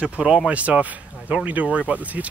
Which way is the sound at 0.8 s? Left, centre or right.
Right.